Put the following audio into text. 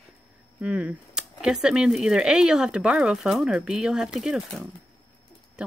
Guess that means either A, you'll have to borrow a phone, or B, you'll have to get a phone. Don't